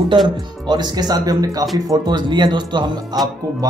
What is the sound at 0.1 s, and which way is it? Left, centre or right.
Speech, right.